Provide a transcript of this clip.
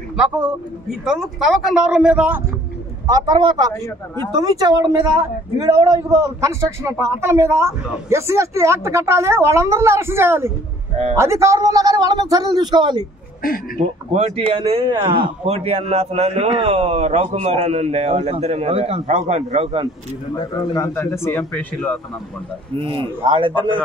మాకు ఈ తవ్వకందారుల మీద, ఆ తర్వాత ఈ తవ్వించే వాళ్ళ మీద, వీడెవడో ఇదిగో కన్స్ట్రక్షన్ అంట అతని మీద SC/ST act కట్టాలి, వాళ్ళందరినీ అరెస్ట్ చేయాలి. అధికారులు ఉన్నా కానీ వాళ్ళ మీద చర్యలు తీసుకోవాలి. కోటి అని, కోటి అన్న అతను రవికుమార్ అని ఉండే వాళ్ళిద్దరి మీద రవికాంత్ అంటే సీఎం పేషీలో అతను అనుకుంటా. వాళ్ళిద్దరి.